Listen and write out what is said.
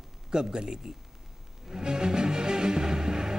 कब गलेगी।